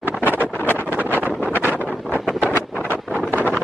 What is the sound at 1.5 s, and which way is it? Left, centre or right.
Wind noise, right.